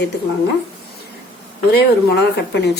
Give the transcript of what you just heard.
சேர்த்துக்கலாங்க. ஒரே ஒரு மிளகா கட் பண்ணி.